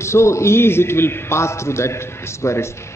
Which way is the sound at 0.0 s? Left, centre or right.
Left.